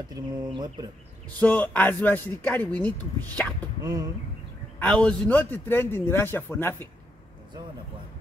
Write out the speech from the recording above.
Tili mu April. So as bashilikali, we need to be sharp. I was not trained in Russia for nothing. Zoona bwana.